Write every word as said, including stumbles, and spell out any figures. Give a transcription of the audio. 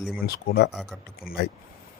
Elements కూడా ఆకట్టుకున్నాయి.